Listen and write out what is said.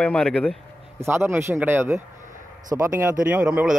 பயமாக இருக்குது. இது சாதாரண விஷயம் கிடையாது. ஸோ பார்த்தீங்கன்னா தெரியும் ரொம்ப எவ்வளோ.